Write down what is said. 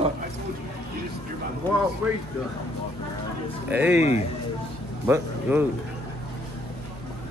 Hey, but yo.